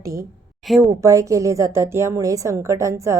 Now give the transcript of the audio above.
हे उपाय केले जातात. यामुळे संकटांचा.